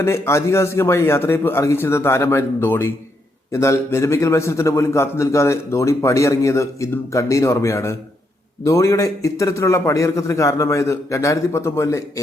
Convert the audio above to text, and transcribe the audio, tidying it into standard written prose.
തന്നെ ആധികാരികമായ യാത്രയയപ്പ് അർഹിച്ചിരുന്ന താരമായിരുന്നു ധോണി. എന്നാൽ വിരമിക്കൽ മത്സരത്തിന് പോലും കാത്തു നിൽക്കാതെ ധോണി പടിയിറങ്ങിയത് ഇന്നും കണ്ണീരോർമ്മയാണ്. ധോണിയുടെ ഇത്തരത്തിലുള്ള പടിയിറക്കത്തിന് കാരണമായത് 2019-ലെ.